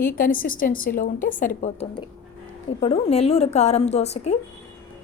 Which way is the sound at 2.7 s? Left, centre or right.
Left.